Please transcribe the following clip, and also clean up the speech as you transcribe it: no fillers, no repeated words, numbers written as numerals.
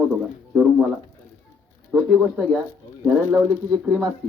होतो का शोरूमवाला? सोपी गोष्ट घ्या, फेअर अँड लवलीची जी क्रीम असते.